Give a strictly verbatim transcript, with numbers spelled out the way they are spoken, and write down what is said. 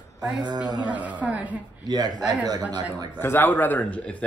Why are you speaking like a foreigner? Yeah, because I, I feel like I'm not gonna like that. Because I would rather enjoy, if